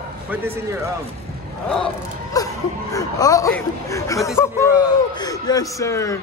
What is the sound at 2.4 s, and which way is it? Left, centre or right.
A man's voice, centre.